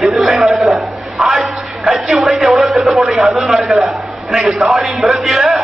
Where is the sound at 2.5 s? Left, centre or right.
Centre.